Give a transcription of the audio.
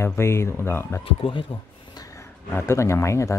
V cũng là đặt Trung Quốc hết thôi. Tức là nhà máy người ta.